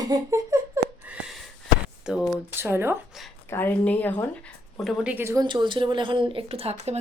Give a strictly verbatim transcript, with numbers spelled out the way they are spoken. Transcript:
তো চলো, কারেন্ট নেই এখন, মোটামুটি কিছুক্ষণ চলছিল বলে এখন একটু থাকতে।